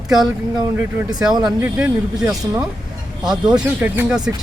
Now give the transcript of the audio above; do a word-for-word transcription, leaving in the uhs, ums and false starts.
తాత్కాలికంగా ఉండేటువంటి సేవలు అన్నింటినీ నిలుపు చేస్తున్నాం. ఆ దోషం కఠినంగా శిక్ష.